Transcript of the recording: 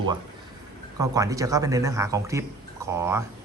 ก็ก่อนที่จะเข้าไปในเนื้อหาของคลิปขอ